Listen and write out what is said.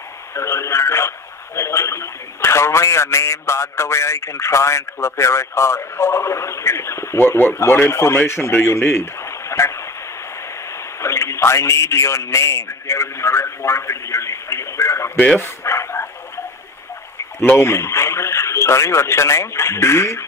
Tell me your name, that the way I can try and pull up your record. What information do you need? I need your name. Biff Loman. Sorry, what's your name? B.